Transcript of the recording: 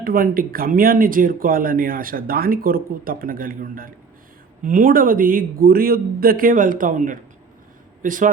గమ్యాన్ని చేరుకోవాలనే ఆశ, దాని కొరకు తపన కలిగి ఉండాలి. మూడవది, గురి యొద్దకే వెళ్తూ ఉన్నాడు. విశ్వాస.